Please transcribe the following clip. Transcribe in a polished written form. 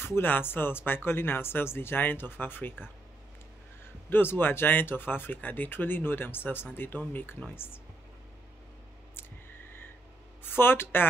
Fool ourselves by calling ourselves the giant of Africa. Those who are giant of Africa, they truly know themselves and they don't make noise. Ford.